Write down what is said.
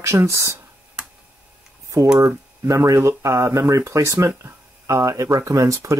Instructions for memory placement. It recommends putting